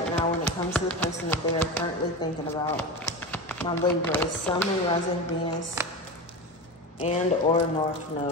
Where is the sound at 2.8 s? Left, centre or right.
Centre.